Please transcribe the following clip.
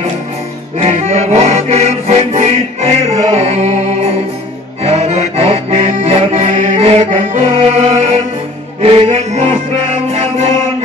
És llavors que el sentit té raó. Cada cop que ens aplega a cantar, ell ens mostra la bona.